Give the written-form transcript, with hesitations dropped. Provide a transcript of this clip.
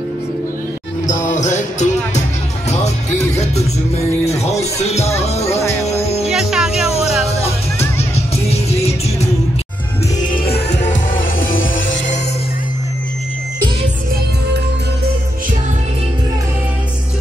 है तू बाकी है तुझ में हौसला। यश आ गया, हो रहा है उधर। तेरी जुनून।